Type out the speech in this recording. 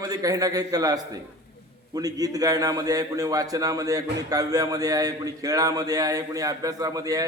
मध्ये काही ना काही कला असते. कुणी गीत गायनामध्ये आहे, कुणी वाचनामध्ये आहे, कुणी काव्यामध्ये आहे, कुणी खेळामध्ये आहे, कुणी अभ्यासामध्ये आहे.